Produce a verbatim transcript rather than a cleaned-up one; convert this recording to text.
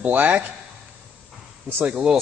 Black. Looks like a little